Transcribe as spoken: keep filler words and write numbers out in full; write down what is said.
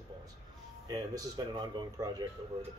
Balls. And this has been an ongoing project over the